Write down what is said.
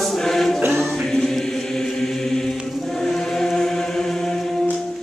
Pretutindeni.